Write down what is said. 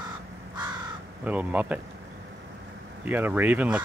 Little Muppet. You got a raven looking.